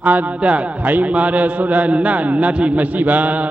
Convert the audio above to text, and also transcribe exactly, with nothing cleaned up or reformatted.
အတ္တခိုင်မာတယ်ဆိုတာနနတ္ထိမရှိပါ။